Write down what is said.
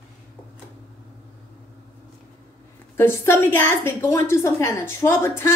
Because some of you guys been going through some kind of trouble time.